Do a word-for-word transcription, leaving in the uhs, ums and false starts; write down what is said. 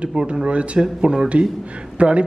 Proton রয়েছে পনেরোটি। প্রাণী।